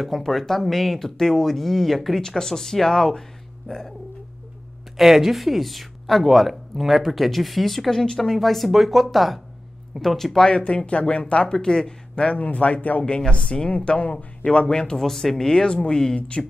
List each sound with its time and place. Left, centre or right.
0.0 s speech: centre
4.9 s speech: centre
10.5 s speech: left
12.4 s speech: left
13.0 s speech: centre
15.0 s speech: centre; by 16.4 s left